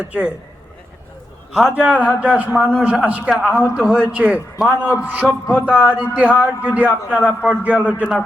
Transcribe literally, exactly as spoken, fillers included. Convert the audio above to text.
হাজার হাজার মানুষ আজকে আহত হয়েছে। মানব সভ্যতার ইতিহাস যদি আপনারা পর্যালোচনা।